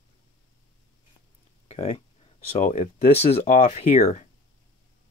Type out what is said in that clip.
Okay, so if this is off here,